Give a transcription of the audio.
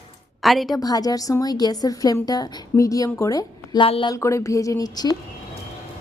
আর এটা ভাজার সময় গ্যাসের ফ্লেমটা মিডিয়াম করে লাল লাল করে ভেজে নিচ্ছি।